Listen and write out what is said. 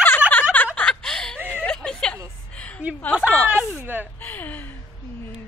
Nieważne.